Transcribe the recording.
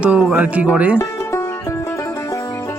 তো আর কি করে।